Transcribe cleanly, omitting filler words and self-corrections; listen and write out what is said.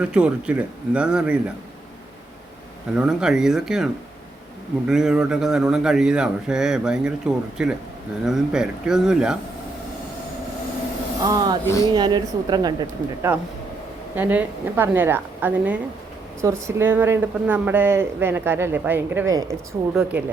ചൊറിച്ചിൽ എന്താണെന്നറിയില്ല. നല്ലോണം കഴുകിയതൊക്കെയാണ്, മുട്ടിന് കീഴോട്ടൊക്കെ നല്ലോണം കഴുകിയതാണ്. പക്ഷേ ഭയങ്കര ചൊറിച്ചിൽ. ഞാനൊന്നും പുരട്ടിയൊന്നുമില്ല. അതിന് ഞാനൊരു സൂത്രം കണ്ടിട്ടുണ്ട് കേട്ടോ. ഞാൻ പറഞ്ഞുതരാം. അതിന് ചൊറിച്ചിൽ എന്ന് പറയുന്നത് ഇപ്പം നമ്മുടെ വേനൽക്കാലമല്ലേ, ഭയങ്കര ചൂടൊക്കെ അല്ലേ.